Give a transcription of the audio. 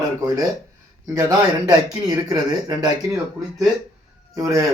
கோயில். இங்கே தான் 2 அக்கினி இருக்கிறது. 2 அக்கினியில் குளித்து இவர்.